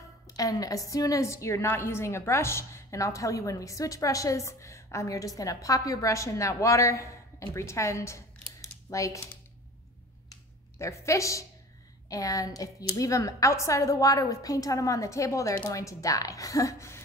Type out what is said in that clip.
And as soon as you're not using a brush, and I'll tell you when we switch brushes, you're just gonna pop your brush in that water and pretend like they're fish. And if you leave them outside of the water with paint on them on the table, they're going to die.